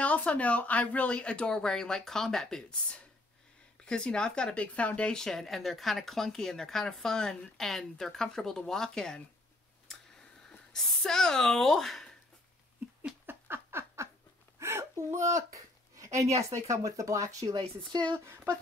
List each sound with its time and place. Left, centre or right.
0.0 s speech: left
5.2 s speech: centre
10.7 s speech: centre
13.3 s a sound: right
14.6 s a sound: right
16.0 s speech: right
18.2 s speech: right